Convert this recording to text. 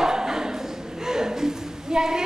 Mi